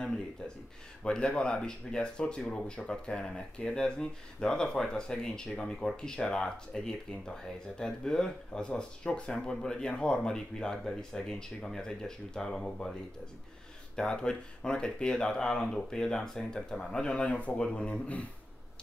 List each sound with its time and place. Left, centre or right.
1.0 s speech: centre
13.9 s speech: centre